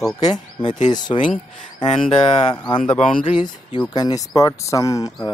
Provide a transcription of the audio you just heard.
Okay, Methi is sowing, and on the boundaries you can spot some